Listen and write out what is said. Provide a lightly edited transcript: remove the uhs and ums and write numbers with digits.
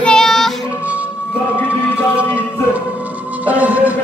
마귀들이 많이 있어.